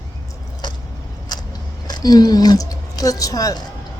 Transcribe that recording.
รสชาติ